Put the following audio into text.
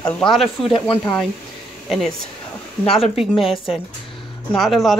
A lot of food at one time, and it's not a big mess and not a lot.